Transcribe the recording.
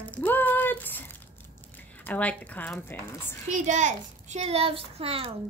What? I like the clown pins. She does. She loves clowns.